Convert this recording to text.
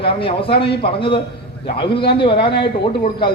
കാരണം ഈ അവസാനം ഈ പറഞ്ഞത് രാഹുൽ ഗാന്ധി വരാനായിട്ട് വോട്ട് കൊടുക്കാതെ.